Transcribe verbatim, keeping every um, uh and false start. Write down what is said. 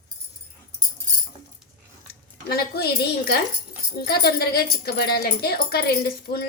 మనకు ఇది ఇంకా ఇంకా తొందరగా చిక్కబడాలంటే ఒక రెండు స్పూన్ల.